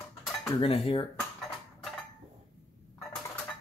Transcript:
You're going to hear.